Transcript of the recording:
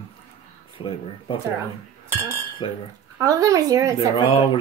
Flavor. Buffalo wing flavor. All of them are zero except for They're all.